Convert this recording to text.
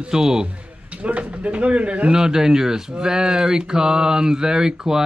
At all. No dangerous. No dangerous. Very calm, very quiet.